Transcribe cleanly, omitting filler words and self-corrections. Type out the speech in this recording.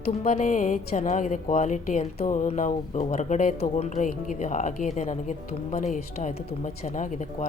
ತುಂಬಾ ಚೆನ್ನಾಗಿದೆ ಕ್ವಾಲಿಟಿ ಅಂತೂ. ನಾವು ಹೊರಗಡೆ ತೊಗೊಂಡ್ರೆ ಹೆಂಗಿದೆ ಹಾಗೇ ಇದೆ. ನನಗೆ ತುಂಬಾ ಇಷ್ಟ ಆಯಿತು, ತುಂಬ ಚೆನ್ನಾಗಿದೆ.